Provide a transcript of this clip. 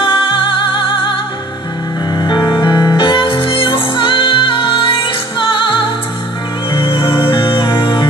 לחיוכייך בת.